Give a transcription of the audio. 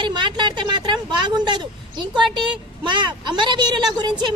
మాట్లాడితే మాత్రం బాగుండదు. ఇంకోటి, మా అమరవీరుల గురించి.